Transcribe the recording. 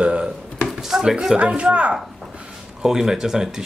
Select certain eye drop. Hold him like just now I teach.